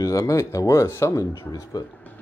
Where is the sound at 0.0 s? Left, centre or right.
Left.